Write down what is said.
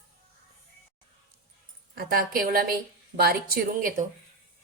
आता केवला मी बारीक चिरून घेतो.